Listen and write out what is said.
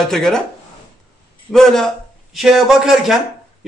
Göre böyle şeye bakarken.